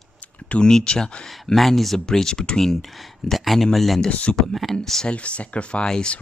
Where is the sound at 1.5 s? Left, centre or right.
Centre.